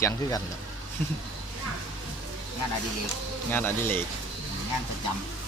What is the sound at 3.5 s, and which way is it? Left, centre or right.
Speech, centre.